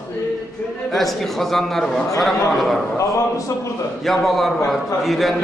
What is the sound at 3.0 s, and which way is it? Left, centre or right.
Speech, left.